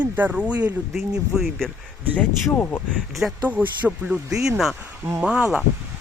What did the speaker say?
Дарує людині вибір. Для чого? Для того, щоб людина мала.